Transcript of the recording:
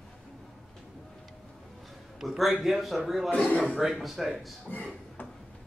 With great gifts, I've realized come great mistakes.